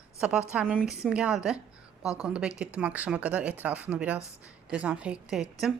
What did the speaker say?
Sabah Thermomix'im geldi. Balkonda beklettim akşama kadar. Etrafını biraz dezenfekte ettim.